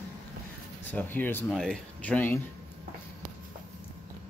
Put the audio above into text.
So here's my drain.